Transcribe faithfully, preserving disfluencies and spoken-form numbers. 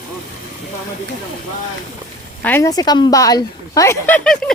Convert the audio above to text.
Ayun na si Kambal. Ay.